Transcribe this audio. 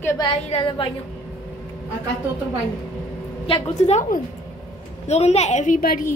Que va a ir al baño. Acá está otro baño. Yeah, go to that one. The one that everybody.